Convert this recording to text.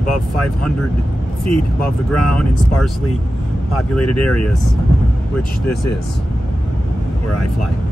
Above 500 feet above the ground in sparsely populated areas, which this is where I fly.